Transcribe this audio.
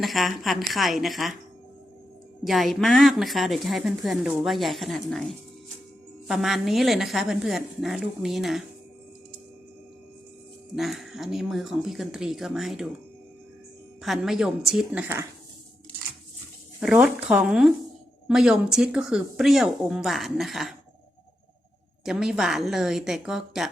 นะคะ พันไข่นะคะ ใหญ่มากนะคะ เดี๋ยวจะให้เพื่อนๆดูว่าใหญ่ขนาดไหน ประมาณนี้เลยนะคะ เพื่อนๆนะลูกนี้นะ อันนี้มือของพี่กันตรีก็มาให้ดู พันมะยมชิดนะคะ รสของ มะยมชิดก็คือเปรี้ยวอมหวานนะคะ จะไม่หวานเลยแต่ก็จะ